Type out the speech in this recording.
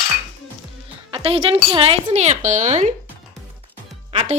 आता ह्याच्यानं खेळायचं नाही आपण आता.